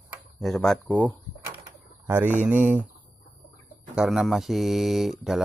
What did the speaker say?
Ya sobatku, hari ini karena masih dalam